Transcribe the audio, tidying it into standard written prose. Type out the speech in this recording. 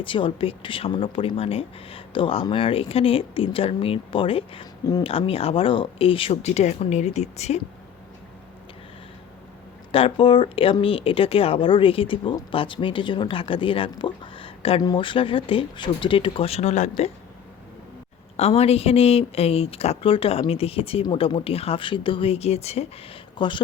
অল্প একটু সামান্য পরিমাণে। তো আমার এখানে 3-4 মিনিট পরে আমি আবারও এই সবজিটা এখন নেড়ে দিচ্ছি। তারপর আমি এটাকে আবারও রেখে দিব, 5 মিনিটের জন্য ঢাকা দিয়ে রাখবো, কারণ মশলাটাতে সবজিটা একটু কষানো লাগবে। আমার এখানে এই কাঁকরোলটা আমি দেখেছি মোটামুটি হাফ সিদ্ধ হয়ে গিয়েছে। কষানো।